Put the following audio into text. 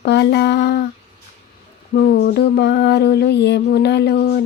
మూడు మారులు యమునలో.